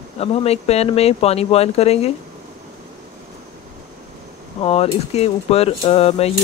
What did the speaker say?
अब हम एक पैन में पानी बॉयल करेंगे और इसके ऊपर मैं ये